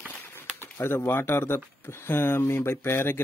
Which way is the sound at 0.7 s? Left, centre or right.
Left.